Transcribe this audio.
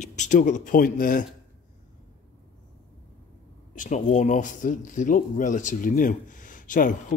Still got the point there. It's not worn off. They look relatively new. So